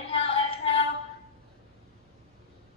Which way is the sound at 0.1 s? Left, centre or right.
Centre.